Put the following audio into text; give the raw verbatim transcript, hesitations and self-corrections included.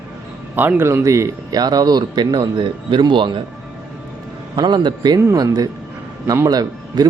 ஆண்கள் வந்து யாராவது ஒரு பெண்ணை வந்து விரும்புவாங்க. ஆனால் அந்த பெண் வந்து நம்மளை விரும்ப.